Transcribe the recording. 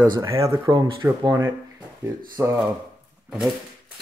Doesn't have the chrome strip on it. It's